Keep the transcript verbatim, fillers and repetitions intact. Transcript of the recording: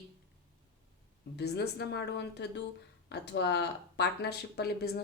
ಬಿಸ್ನೆಸ್ನ ಮಾಡುವಂಥದ್ದು ಅಥವಾ ಪಾರ್ಟ್ನರ್ಶಿಪ್ಪಲ್ಲಿ ಬಿಸ್ನೆಸ್.